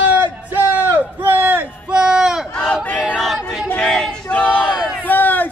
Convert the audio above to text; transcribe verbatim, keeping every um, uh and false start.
One, two, three, four. Open up the cage doors. Five.